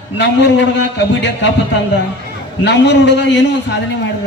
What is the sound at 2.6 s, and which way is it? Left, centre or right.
A man's voice, left.